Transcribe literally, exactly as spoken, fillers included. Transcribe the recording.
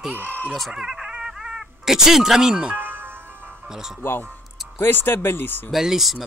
Io lo sapevo. Che c'entra Mimmo? Non lo so. Wow. Questo è bellissimo. Bellissima.